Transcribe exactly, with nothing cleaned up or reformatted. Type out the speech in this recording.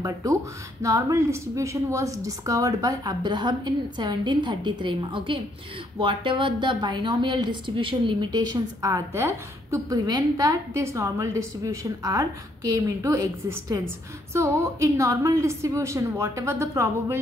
Number two, normal distribution was discovered by Abraham in seventeen thirty-three. Okay, whatever the binomial distribution limitations are there, to prevent that this normal distribution are came into existence. So in normal distribution, whatever the probability